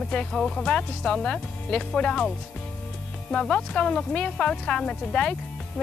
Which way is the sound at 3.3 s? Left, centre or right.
Centre.